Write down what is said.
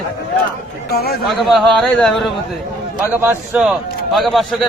পাকা 250 মধ্যে, পাকা 500, পাকা 500।